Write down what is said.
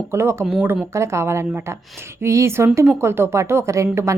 ముక్కలు ఒక 3 ముక్కలు కావాలన్నమాట. ఈ సొంటి ముక్కలతో పాటు ఒక 2 మన